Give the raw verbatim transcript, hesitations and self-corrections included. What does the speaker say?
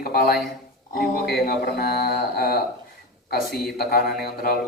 Kepalanya. Jadi gue kayak nggak pernah eh, kasih tekanan yang terlalu.